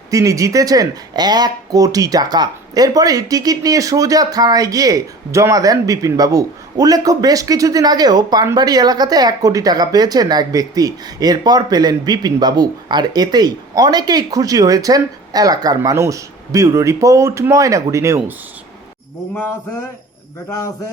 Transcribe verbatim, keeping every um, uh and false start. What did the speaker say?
তিনি জিতেছেন এক কোটি টাকা। এরপরেই টিকিট নিয়ে সোজা থানায় গিয়ে জমা দেন বিপিনবাবু। উল্লেখ্য, বেশ কিছুদিন আগেও পানবাড়ি এলাকাতে এক কোটি টাকা পেয়েছেন এক ব্যক্তি। এরপর পেলেন বিপিনবাবু, আর এতেই অনেকেই খুশি হয়েছেন এলাকার মানুষ। Bureau report, Maynaguri news. বৌমা আছে, বেটা আছে।